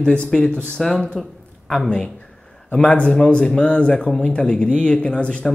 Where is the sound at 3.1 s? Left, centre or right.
Centre.